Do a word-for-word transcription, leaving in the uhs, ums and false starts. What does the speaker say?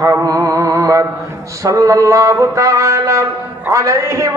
মুহাম্মদ সাল্লাল্লাহু তাআলা আলাইহি।